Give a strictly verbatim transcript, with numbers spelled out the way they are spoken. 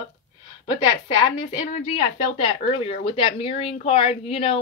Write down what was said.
But that sadness energy, I felt that earlier with that mirroring card, you know.